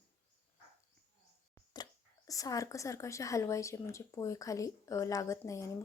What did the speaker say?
तर सारखं सारखं असे हलवायचे, म्हणजे पोहे खाली लागत नाही आणि.